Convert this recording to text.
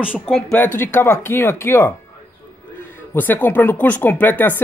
Curso completo de cavaquinho aqui, ó. Você comprando o curso completo tem a